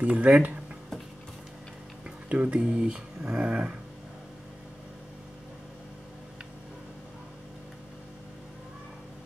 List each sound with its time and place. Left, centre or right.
0.0 s speech: right
2.0 s music: right
2.6 s speech: centre